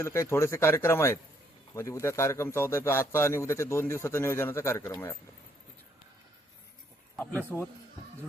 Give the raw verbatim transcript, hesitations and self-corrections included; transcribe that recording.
काही थोडेसे कार्यक्रम आहेत, म्हणजे उद्या कार्यक्रम चौदा, आजचा आणि उद्याच्या दोन दिवसाचा नियोजनाचा कार्यक्रम आहे आपला. आपल्यासोबत.